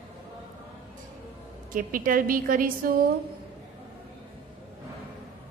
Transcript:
Capital B કરીશું.